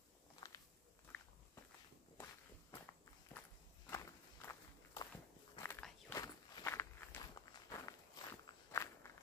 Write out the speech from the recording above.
Ayun.